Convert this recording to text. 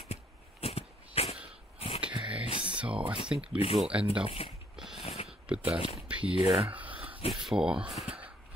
Okay, so I think we will end up with that pier before.